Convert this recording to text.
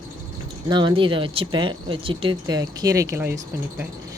நான் வந்து இதை வச்சுப்பேன். வச்சுட்டு கீரைக்கெல்லாம் யூஸ் பண்ணிப்பேன்.